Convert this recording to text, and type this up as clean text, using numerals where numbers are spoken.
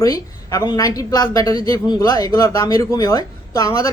এবং 90+ ব্যাটারি যে ফোনগুলো, এগুলোর দাম এরকমই হয়। তো আমাদের।